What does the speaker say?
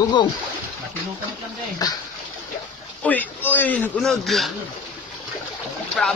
Ugong. Uy, uy, nagunag.